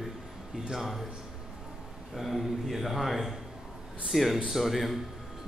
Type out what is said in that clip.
He died. He had a high serum sodium.